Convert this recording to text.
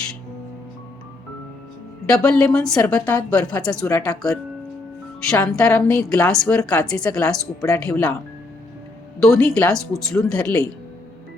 Double lemon सरबतात बर्फाचा चुरा टाकत शांतारामने ग्लासवर काचेचा ग्लास उपडा ठेवला. दोन्ही ग्लास उचलून धरले.